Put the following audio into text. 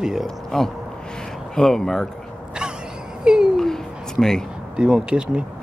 Video. Oh, hello, America. It's me. Do you want to kiss me?